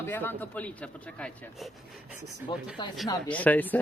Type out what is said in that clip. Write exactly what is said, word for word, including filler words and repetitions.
Ja wam to policzę, poczekajcie. Bo tutaj jest nabieg. sześćset.